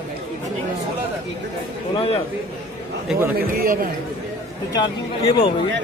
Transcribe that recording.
16,000। एक बार रखे। ते चार्जिंग केह् भाव भाई?